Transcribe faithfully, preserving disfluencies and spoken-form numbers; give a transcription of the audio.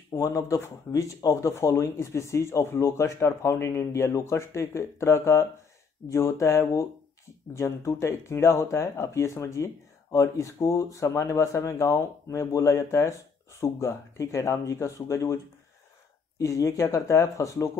One of the which of the following species of locust are found in India? Locust एक तरह का जो होता है वो जंतु टाइप कीड़ा होता है, आप ये समझिए, और इसको सामान्य भाषा में गांव में बोला जाता है सुग्गा, ठीक है, राम जी का सुग्गा। जो ये क्या करता है, फसलों को।